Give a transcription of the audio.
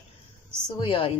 Sıvı yağ.